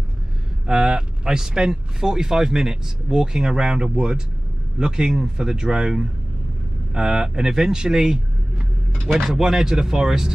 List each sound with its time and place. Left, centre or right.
0.7 s speech: centre